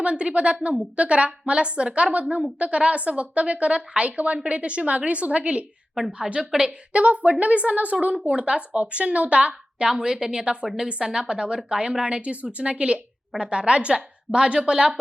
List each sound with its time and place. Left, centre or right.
0.0 s a woman's voice: right
9.8 s a woman's voice: centre